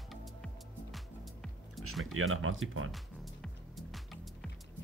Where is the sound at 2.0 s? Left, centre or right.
Right.